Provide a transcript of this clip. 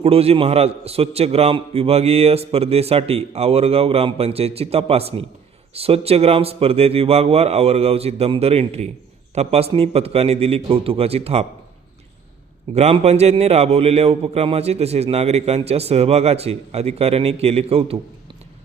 तुकडोजी महाराज स्वच्छ ग्राम विभागीय स्पर्धेसाठी आवरगाव ग्रामपंचायतची तपासणी. स्वच्छ ग्राम स्पर्धेत विभागवार आवरगावची दमदार एंट्री. तपासणी पथकाने दिली कौतुकाची थाप. ग्रामपंचायतने राबवलेल्या उपक्रमाचे तसेच नागरिकांच्या सहभागाचे अधिकाऱ्यांनी केले कौतुक.